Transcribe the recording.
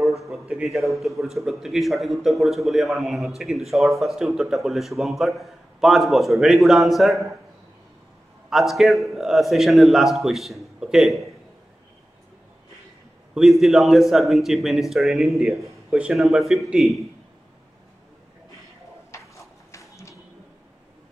প্রত্যেকেই যারা উত্তর করেছে প্রত্যেকেই সঠিক উত্তর করেছে বলেই আমার মনে হচ্ছে, কিন্তু সবার ফার্স্টে উত্তরটা করলে শুভঙ্কর, 5 বছর। Very good answer. আজকের সেশনের last question, okay, who is the longest serving chief minister in India? Question number 50.